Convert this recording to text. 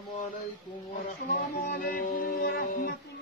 عليكم ورحمة الله.